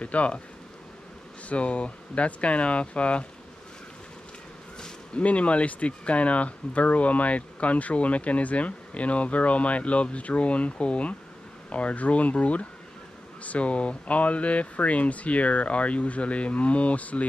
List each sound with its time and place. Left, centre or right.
0.0 s speech: left
1.5 s speech: left
4.7 s a sound: centre
5.2 s speech: left